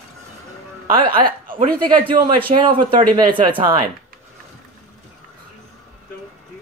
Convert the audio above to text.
What do you think I do on my channel for 30 minutes at a time?